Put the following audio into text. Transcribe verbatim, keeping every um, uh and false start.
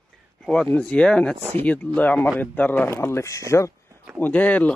حواض مزيان. هاد السيد الله يعمر الدار مهلي في الشجر وداير.